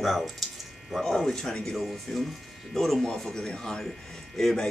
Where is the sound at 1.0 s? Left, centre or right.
Centre.